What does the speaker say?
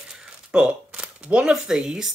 But one of these,